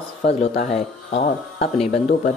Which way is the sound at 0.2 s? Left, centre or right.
Left.